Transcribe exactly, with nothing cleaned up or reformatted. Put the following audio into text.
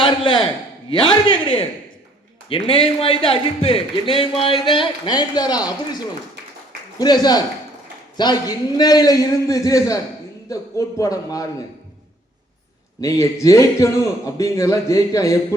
யாரும் இல்ல, யாருமே கிடையாது. என்னையும் வாய்ந்த அஜித், என்னையும் வாய்ந்த நயன்தாரா அப்படின்னு சொல்லணும். புரியுதா சார்? சார், இன்னையில இருந்து சரியா சார், இந்த கோட்பாடை மாறுங்க. நீங்க ஜெயிக்கணும் அப்படிங்கறதெல்லாம் ஜெயிக்க எப்படி?